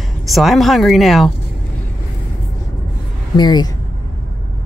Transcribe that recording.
So I'm hungry now. Mary.